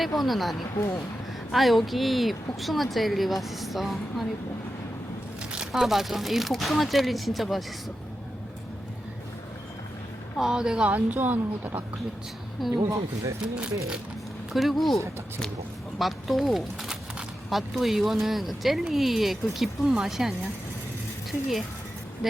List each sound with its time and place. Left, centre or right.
0.2 s a woman's voice: centre
5.5 s a woman's voice: centre
10.3 s speech: centre
10.8 s speech: right
12.6 s a woman's voice: centre
13.4 s speech: centre
14.5 s a woman's voice: centre
16.0 s a woman's voice: centre
22.2 s a woman's voice: centre